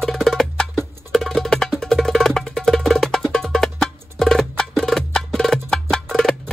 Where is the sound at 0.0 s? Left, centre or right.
Centre.